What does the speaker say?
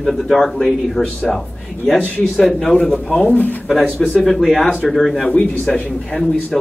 Of the Dark Lady herself. Yes, she said no to the poem, but I specifically asked her during that Ouija session, can we still